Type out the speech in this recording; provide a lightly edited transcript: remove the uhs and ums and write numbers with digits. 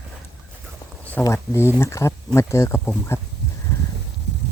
สวัสดีนะครับ มาเจอกับผมครับ